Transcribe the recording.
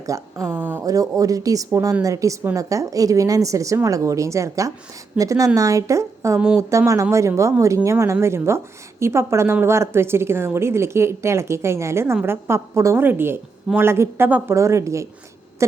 ഒരു ടീസ്പൂൺ 1.5 ടീസ്പൂണൊക്കെ എരിവിനനുസരിച്ച് മുളക് പൊടിയും ചേർക്കുക. എന്നിട്ട് നന്നായിട്ട് മൂത്ത മണം വരുമ്പോൾ, മൊരിഞ്ഞ മണം വരുമ്പോൾ ഈ പപ്പടം നമ്മൾ വറുത്ത് വെച്ചിരിക്കുന്നതും കൂടി ഇതിലേക്ക് ഇട്ട് ഇളക്കി കഴിഞ്ഞാൽ നമ്മുടെ പപ്പടവും റെഡിയായി, മുളകിട്ട പപ്പടവും റെഡിയായി.